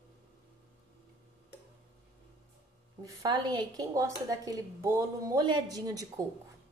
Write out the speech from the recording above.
Me falem aí quem gosta daquele bolo molhadinho de coco.